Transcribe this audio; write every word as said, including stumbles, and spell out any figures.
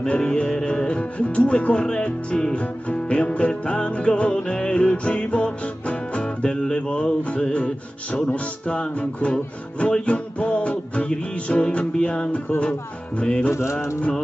Cameriere, due corretti e un bel tango nel G-Box. Delle volte sono stanco, voglio un po' di riso in bianco, me lo danno.